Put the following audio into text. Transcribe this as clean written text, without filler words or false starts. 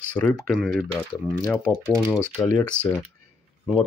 С рыбками, ребята. У меня пополнилась коллекция. Ну,